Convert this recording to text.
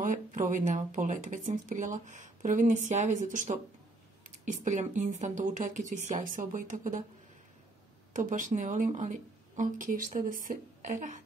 Ove providne, evo, pogledajte, već sam isprljala providne sjajeve zato što isprljam instant ovu četkicu i sjaj se oboji, tako da to baš ne volim, ali ok, šta da se radi.